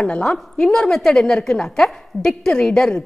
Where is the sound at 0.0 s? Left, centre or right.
Centre.